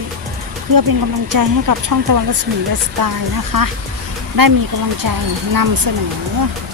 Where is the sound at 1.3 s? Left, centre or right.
Right.